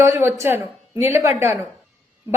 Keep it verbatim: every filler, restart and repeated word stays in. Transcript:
రోజు వచ్చాను, నిలబడ్డాను.